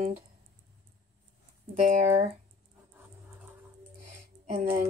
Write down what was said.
There, and then